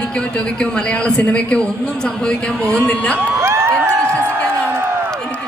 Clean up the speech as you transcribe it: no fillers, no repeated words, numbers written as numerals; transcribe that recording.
എനിക്കോ ടൊവിക്കോ മലയാള സിനിമയ്ക്കോ ഒന്നും സംഭവിക്കാൻ പോകുന്നില്ല എന്ന് വിശ്വസിക്കാനാണ് എനിക്ക്.